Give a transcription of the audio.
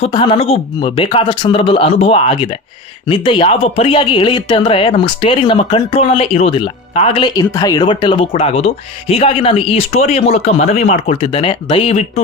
ಸ್ವತಃ ನನಗೂ ಬೇಕಾದಷ್ಟು ಸಂದರ್ಭದಲ್ಲಿ ಅನುಭವ ಆಗಿದೆ. ನಿದ್ದೆ ಯಾವ ಪರಿಯಾಗಿ ಎಳೆಯುತ್ತೆ ಅಂದರೆ ನಮಗೆ ಸ್ಟೇರಿಂಗ್ ನಮ್ಮ ಕಂಟ್ರೋಲ್ನಲ್ಲೇ ಇರೋದಿಲ್ಲ. ಆಗಲೇ ಇಂತಹ ಎಡವಟ್ಟೆಲ್ಲವೂ ಕೂಡ ಆಗೋದು. ಹೀಗಾಗಿ ನಾನು ಈ ಸ್ಟೋರಿಯ ಮೂಲಕ ಮನವಿ ಮಾಡ್ಕೊಳ್ತಿದ್ದೇನೆ, ದಯವಿಟ್ಟು.